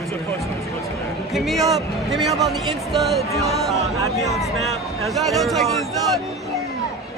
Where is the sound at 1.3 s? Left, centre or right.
Centre.